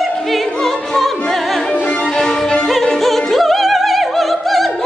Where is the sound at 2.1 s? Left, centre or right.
Centre.